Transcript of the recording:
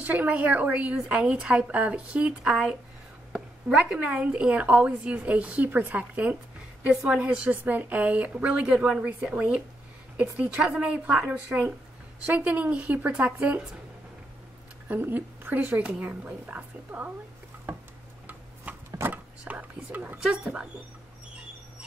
Straighten my hair or use any type of heat, I recommend and always use a heat protectant. This one has just been a really good one recently. It's the Tresemme Platinum Strength Strengthening Heat Protectant. I'm pretty sure you can hear him playing basketball. Like, shut up, he's doing that just to bug me.